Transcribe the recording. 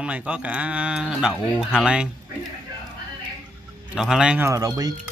Trong này có cả đậu Hà Lan. Đậu Hà Lan hay là đậu bi?